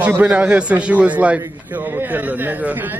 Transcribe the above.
You been out here since you was like Kill over killer, nigga.